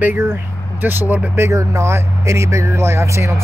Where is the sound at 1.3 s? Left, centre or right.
Right.